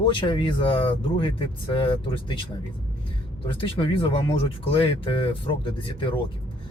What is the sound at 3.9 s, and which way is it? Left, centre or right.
Speech, left.